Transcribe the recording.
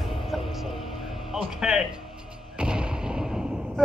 Sorry sorry。 OK。